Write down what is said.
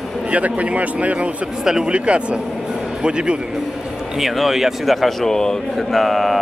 Я так понимаю, что, наверное, вы все-таки стали увлекаться бодибилдингом. Не, ну я всегда хожу на